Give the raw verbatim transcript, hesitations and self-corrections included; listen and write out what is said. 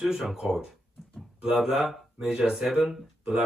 Chord, blah blah, major seven, blah.